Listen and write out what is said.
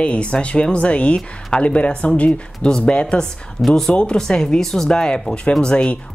Nós tivemos aí a liberação dos betas dos outros serviços da Apple. Tivemos aí